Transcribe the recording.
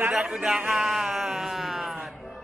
Kuda-kudaan.